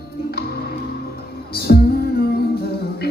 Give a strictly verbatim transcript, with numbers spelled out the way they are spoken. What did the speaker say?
Turn on the